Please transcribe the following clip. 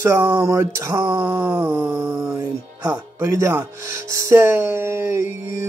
Summertime. Huh, break it down. Say you.